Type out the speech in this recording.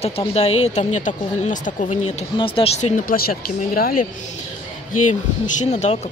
Там, да, это, у нас такого нету. У нас даже сегодня на площадке мы играли. Ей мужчина дал.